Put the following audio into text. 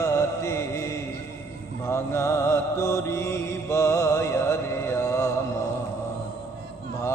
ঘাটে ভাঙা তরি বায়ারে আমার।